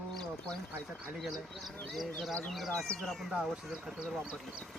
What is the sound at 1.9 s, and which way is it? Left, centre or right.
Speech, centre.